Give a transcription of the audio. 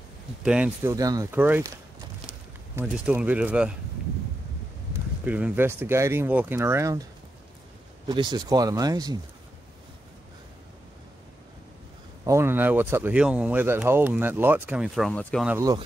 Dan's still down in the creek. We're just doing a bit of investigating, walking around. But this is quite amazing. I want to know what's up the hill and where that hole and that light's coming from. Let's go and have a look.